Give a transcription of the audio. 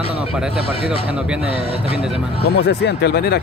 Para este partido que nos viene este fin de semana. ¿Cómo se siente al venir aquí?